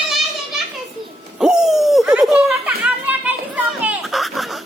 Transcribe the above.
আমি আঁকাই দিছি ওকে।